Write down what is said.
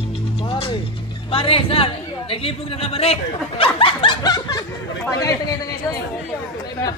Pare. Pare, sir. Naglibog na ka, pare. Tagay, tagay, tagay, tagay.